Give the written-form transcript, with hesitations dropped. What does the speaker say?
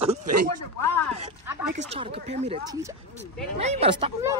I wonder why. Niggas try to compare me to TJ. Man, you better stop.